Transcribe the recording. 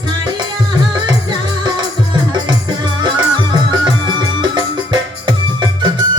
ছাড়িয়া যাবার চাই।